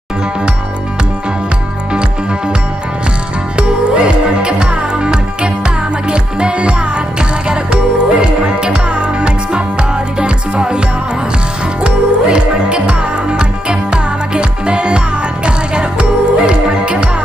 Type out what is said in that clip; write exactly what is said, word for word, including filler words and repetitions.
Ooh, ma che va, ma che va, ma che bella. Gotta get a ooh, ma che va, makes my body dance for ya. Ooh, ma che va, ma che va, ma che bella. Gotta get a ooh, ma che va.